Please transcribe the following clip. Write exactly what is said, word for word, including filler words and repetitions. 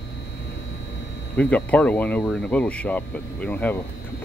We've got part of one over in the little shop, but we don't have a